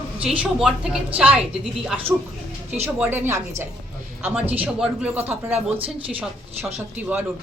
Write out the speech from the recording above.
যেই সব ওয়ার্ড থেকে চায় যে দিদি আসুক, সেই সব ওয়ার্ডে আমি আগে যাই। আমার যেসব ওয়ার্ডগুলোর কথা আপনারা বলছেন সেই 6-7টি ওয়ার্ড।